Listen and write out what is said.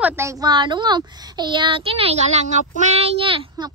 Là tuyệt vời đúng không? Thì cái này gọi là ngọc mai nha. Ngọc.